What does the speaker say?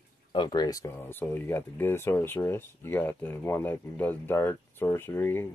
of Greyskull. So you got the good sorceress, you got the one that does dark sorcery,